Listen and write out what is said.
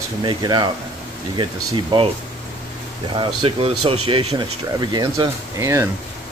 Can make it out, you get to see both the Ohio Cichlid Association Extravaganza and